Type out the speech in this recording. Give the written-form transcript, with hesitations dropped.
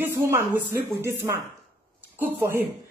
This woman will sleep with this man, cook for him.